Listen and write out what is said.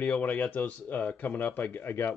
When I got those coming up, I got